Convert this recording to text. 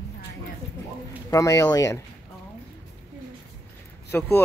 From Aeolian. So cool.